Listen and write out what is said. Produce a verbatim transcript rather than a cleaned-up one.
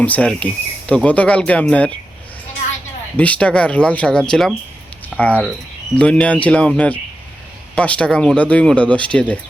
কমছে আর কি। তো গতকালকে আপনার বিশ টাকার লাল শাক আনছিলাম, আর দৈন্য আনছিলাম আপনার পাঁচ টাকা মোটা, দুই মোটা দশ টাকা দিয়ে।